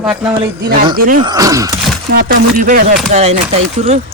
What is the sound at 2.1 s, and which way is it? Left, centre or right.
Speech, right.